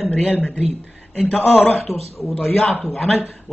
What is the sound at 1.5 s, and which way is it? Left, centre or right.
Speech, left.